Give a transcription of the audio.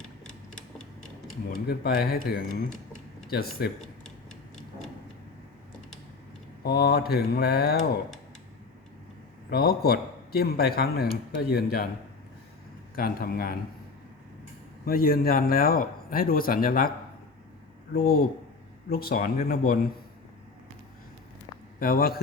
หมุนขึ้นไปให้ถึง 70 พอถึงแล้ว เราก็กดจิ้มไปครั้งหนึ่งเพื่อยืนยันการทำงาน เมื่อยืนยันแล้วให้ดูสัญลักษณ์รูปลูกศรขึ้นข้างบน แปลว่า